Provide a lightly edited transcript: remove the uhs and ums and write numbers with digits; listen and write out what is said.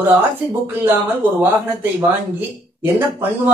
ஒரு RC book இல்லாமல் ஒரு வாகனத்தை வாங்கி என்ன பண்ணுவாங்க?